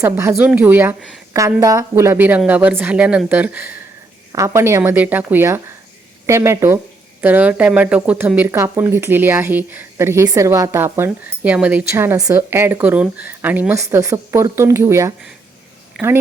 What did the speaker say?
भाजून घेऊया. कांदा गुलाबी रंगावर झाल्यानंतर आपण यामध्ये टाकूया टॅमॅटो. तर टॅमॅटो कोथिंबीर कापून घेतलेली आहे. तर हे सर्व आता आपण यामध्ये छान असं ॲड करून आणि मस्त असं परतून घेऊया. आणि